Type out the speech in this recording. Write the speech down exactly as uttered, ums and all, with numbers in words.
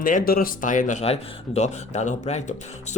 Не доростає, на жаль, до даного проекту.